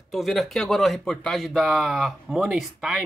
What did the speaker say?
Tô vendo aqui agora uma reportagem da Money Time.